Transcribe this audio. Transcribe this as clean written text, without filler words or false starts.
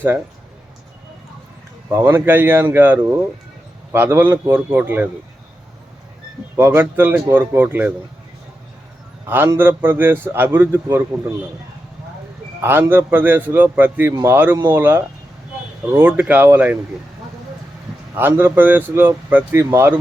Sir, Pawan Kalyan గారు పదవులను కోరుకోవట్లేదు, పొగడ్తల్ని కోరుకోవట్లేదు, ఆంధ్రప్రదేశ్ అభివృద్ధి కోరుకుంటున్నారు. ఆంధ్రప్రదేశ్లో ప్రతి మారుమూల రోడ్డు కావాలి ఆయనకి. ఆంధ్రప్రదేశ్లో ప్రతి మారు.